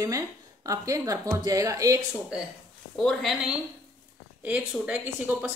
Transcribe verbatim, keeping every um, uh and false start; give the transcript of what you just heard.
में आपके घर पहुंच जाएगा। एक सूट है और है नहीं, एक सूट है, किसी को पसंद।